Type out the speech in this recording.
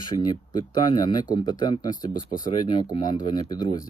Питання некомпетентності безпосереднього командування підрозділу.